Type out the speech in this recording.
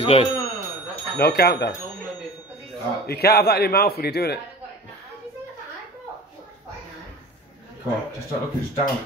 Going. No countdown. You can't have that in your mouth when you're doing it. Come on, just don't look, it's down.